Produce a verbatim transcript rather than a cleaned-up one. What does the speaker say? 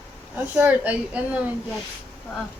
Oh, short. Ay, ano, medyas. Ah.